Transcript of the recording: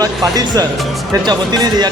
Patil sir यांच्या वतीने या.